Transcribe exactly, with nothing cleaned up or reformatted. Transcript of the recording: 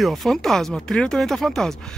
Ó, fantasma. A trilha também tá fantasma.